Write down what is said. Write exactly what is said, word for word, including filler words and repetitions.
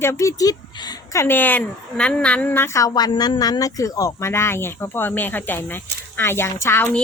จะพิชิตคะแนนนั้นๆนะคะ วันนั้นๆนะคือออกมาได้ไงพ่อพ่อแม่เข้าใจไหมอ่าอย่างเช้านี้